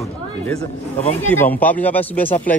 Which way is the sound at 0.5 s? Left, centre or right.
Centre.